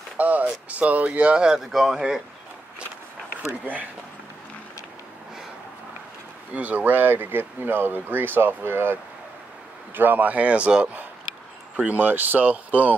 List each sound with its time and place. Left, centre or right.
0.2 s speech: right
1.0 s speech: right
1.6 s speech: centre
2.0 s speech: centre
6.5 s speech: right
11.7 s speech: right